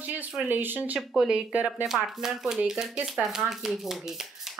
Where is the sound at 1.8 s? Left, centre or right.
Centre.